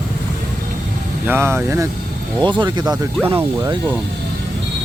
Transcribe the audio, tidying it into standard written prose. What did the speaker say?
야, 얘네 어디서 이렇게 다들 튀어나온 거야, 이거.